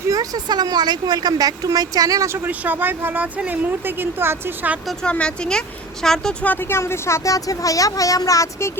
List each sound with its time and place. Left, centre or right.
0.1 s speech: right
2.5 s speech: right
5.0 s speech: centre
6.4 s speech: left